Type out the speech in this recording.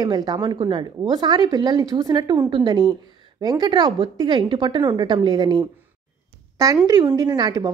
వెళ్తామనుకున్నాడు. ఓసారి పిల్లల్ని చూసినట్టు ఉంటుందని, వెంకట్రావు బొత్తిగా ఇంటి పట్టున ఉండటం లేదని, తండ్రి ఉండిన నాటి.